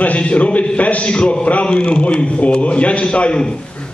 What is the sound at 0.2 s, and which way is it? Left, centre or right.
Speech, left.